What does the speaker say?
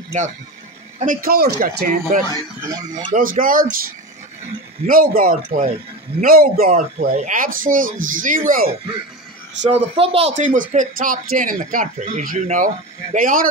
Nothing. I mean, Color's got 10, but those guards, no guard play. No guard play. Absolute zero. So the football team was picked top 10 in the country, as you know. They honored.